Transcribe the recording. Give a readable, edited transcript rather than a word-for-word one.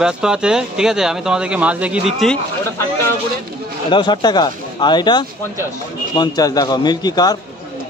ব্যস্ত আছে, ঠিক আছে, আমি তোমাদেরকে মাছ দেখিয়ে দিচ্ছি। ওটা 60 টাকা করে। এটাও 60 টাকা। আর এটা 50। 50। দেখো মিল্কি কার্প।